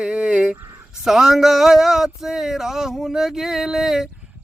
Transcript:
सांगायाचे राहून गेले.